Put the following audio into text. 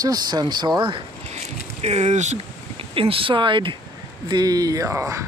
This sensor is inside the